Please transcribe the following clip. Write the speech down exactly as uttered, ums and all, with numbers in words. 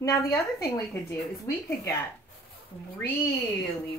Now the other thing we could do is we could get really,